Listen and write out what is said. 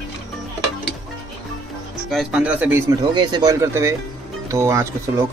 Guys 15 से 20 minute हो गए इसे बॉईल करते हुए, तो आँच को स्लो।